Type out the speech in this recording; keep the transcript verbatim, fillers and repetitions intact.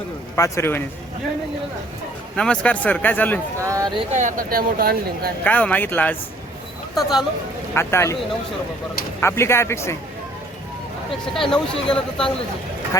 पाच वणीस. नमस्कार सर, काय चालू आहे? अरे काय, आता टॅमॅटो आणले काय. काय हो मागितलं आज? आता चालू. आता आली. नऊशे रुपये परत. आपली काय अपेक्षा आहे? अपेक्षा काय, नऊशे गेलं तर चांगलंच आहे.